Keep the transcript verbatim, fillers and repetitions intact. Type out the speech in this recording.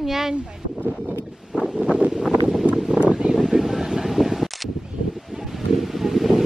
Yan.